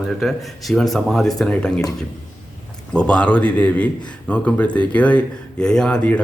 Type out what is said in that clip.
പറഞ്ഞിട്ട് ശിവൻ സമാധിസ്ഥനായിട്ട് അങ്ങിരിക്കും. അപ്പോൾ പാർവതി ദേവി നോക്കുമ്പോഴത്തേക്ക് യയാതിയുടെ